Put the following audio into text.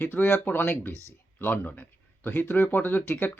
Heathrow airport অনেক busy লন্ডনের। তো হিথ্রো এয়ারপোর্টে যদি টিকিট